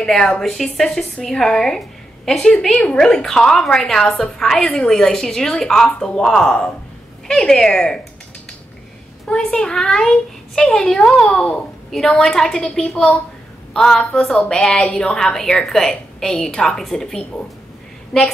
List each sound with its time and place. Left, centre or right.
0.0 s a woman's voice: centre
1.8 s a sound: centre
2.8 s a woman's voice: centre
9.3 s a woman's voice: left